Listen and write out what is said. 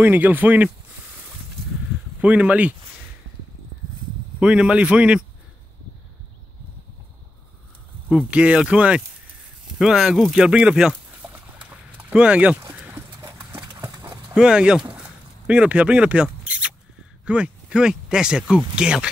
Find him, girl, find him. Find him, Molly. Find him, Molly, find him. Good girl, come on. Come on, good girl, bring it up here. Come on, girl. Come on, girl. Bring it up here, bring it up here. Come on, come on. That's a good girl.